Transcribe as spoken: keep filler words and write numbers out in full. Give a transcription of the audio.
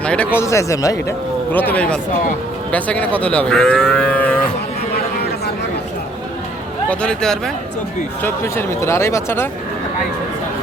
না, এটা কত চাইছেন ভাই? এটা গ্রোথ বেশ ভালো। বেচা কিনা কত হলে হবে? কত নিতে পারবে? চব্বিশ। চব্বিশের ভিতরে। আর এই বাচ্চাটা?